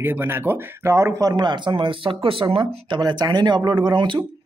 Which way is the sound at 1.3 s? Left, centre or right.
Right.